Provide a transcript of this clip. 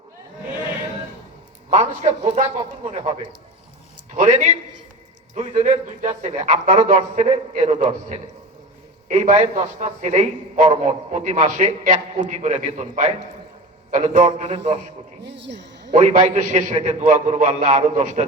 মানুষকে বোঝা কখন মনে হবে? ধরে নিন দুইজনের দুইটা ছেলে, আপনারও 10 ছেলে, এরও 10 ছেলে। এই ভাইয়ের 10টা ছেলেই কর্ম, প্রতি মাসে 1 কোটি করে বেতন পায়, তাহলে 10 জনের 10 কোটি। ওই ভাই তো শেষ রাতে দোয়া করবো, আল্লাহ আরো 10টা।